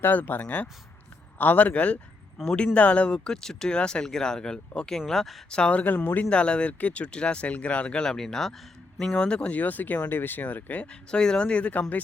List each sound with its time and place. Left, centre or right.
0.0 s speech: left
2.4 s a man's voice: centre
2.7 s speech: left
3.2 s speech: centre
5.5 s speech: centre
5.8 s speech: left
6.2 s speech: centre
8.0 s speech: centre; by 10.8 s left
11.1 s speech: centre